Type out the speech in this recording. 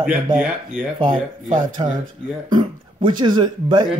Five times. Yeah. Which is a but.